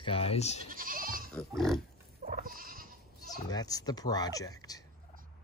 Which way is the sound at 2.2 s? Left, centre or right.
Right.